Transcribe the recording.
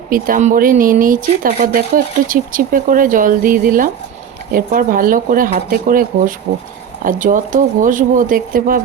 পীতাম্বরী নিয়ে নিয়েছি। তারপর দেখো একটু ছিপছিপে করে জল দিয়ে দিলাম। এরপর ভালো করে হাতে করে ঘষবো, আর যত ঘষবো দেখতে পাবে।